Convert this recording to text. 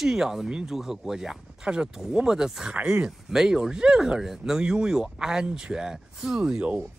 信仰的民族和国家，它是多么的残忍！没有任何人能拥有安全、自由。